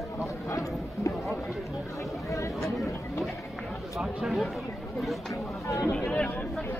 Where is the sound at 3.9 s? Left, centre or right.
Centre.